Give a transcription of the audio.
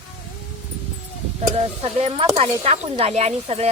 तर सगळे मसाले टाकून झाले आणि सगळे.